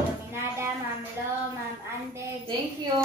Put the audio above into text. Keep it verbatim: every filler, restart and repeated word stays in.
Dominada, Ma'am Lo, Ma'am Ande, Thank you.